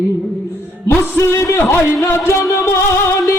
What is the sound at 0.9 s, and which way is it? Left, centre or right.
A man's voice, left.